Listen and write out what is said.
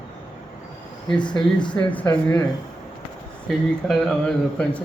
हे सविस्तर सांगणं त्यांनी काल आम्हाला लोकांच्या.